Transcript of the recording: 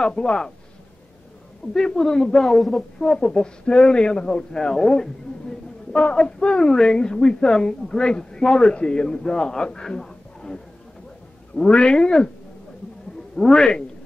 Blast. Deep within the bowels of a proper Bostonian hotel, a phone rings with great authority in the dark. Ring. Ring.